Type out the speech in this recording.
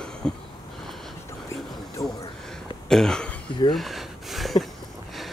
Stop beating on the door. Yeah. You hear him?